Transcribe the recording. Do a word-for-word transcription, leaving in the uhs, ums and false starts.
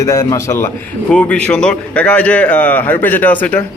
দেন মাশাআল্লাহ, খুবই সুন্দর। কাকা, এই যে হাইপে যেটা আছে এটা?